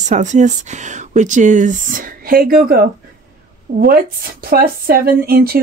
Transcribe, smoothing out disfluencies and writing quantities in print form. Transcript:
Celsius, which is, hey Google, what's +7 into